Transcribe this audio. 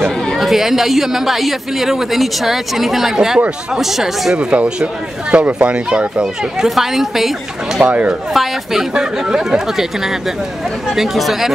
Okay, and are you a member? Are you affiliated with any church, anything like that? Of course. Which church? We have a fellowship. It's called Refining Fire Fellowship. Refining Faith? Fire. Fire Faith. Okay, can I have that? Thank you so. And